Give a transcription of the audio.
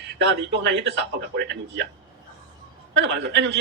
ဒါဒီတော်လှန်ရေးသစ္စာဖောက်တာခေါ်တဲ့ NUG ကအဲ့တော့ဘာလဲဆိုတော့ NUG။